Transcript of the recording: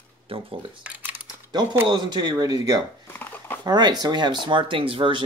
Don't pull this. Don't pull those until you're ready to go. All right, so we have SmartThings version